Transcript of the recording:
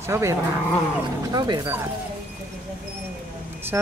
Zo ben je braaf. Zo ben je braaf. Zo.